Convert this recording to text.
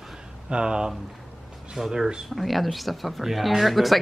So there's... Oh yeah, there's stuff over here. It looks like